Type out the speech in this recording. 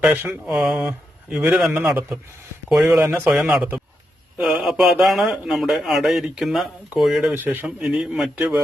Rotation ഇവര് തന്നെ നടത്തും, കോഴികൾ തന്നെ സ്വയം നടത്തും. അപ്പൊ അതാണ് നമ്മുടെ അടയിരിക്കുന്ന കോഴിയുടെ വിശേഷം. ഇനി മറ്റ്